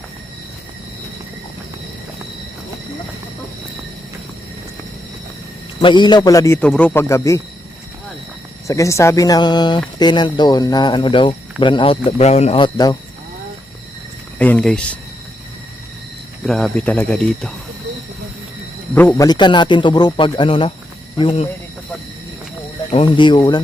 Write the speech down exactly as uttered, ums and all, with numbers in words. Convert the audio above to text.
May ilaw pala dito, bro, pag gabi. Sa kasi sabi ng tenant doon na ano daw, brown out, brown out daw. Ayan, guys. Grabe talaga dito. Bro, balikan natin to, bro, pag ano na, yung oh, hindi uulan.